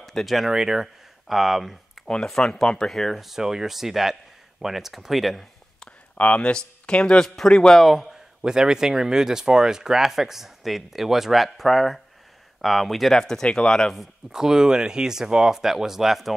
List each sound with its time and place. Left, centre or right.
0.0 s speech: centre
0.5 s speech: centre
2.0 s speech: centre
6.1 s speech: left
7.7 s speech: centre
8.4 s speech: centre
13.2 s speech: centre
14.3 s speech: centre